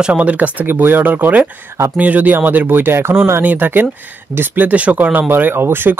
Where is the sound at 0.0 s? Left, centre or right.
Centre.